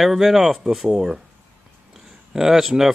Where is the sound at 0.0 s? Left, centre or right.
Centre.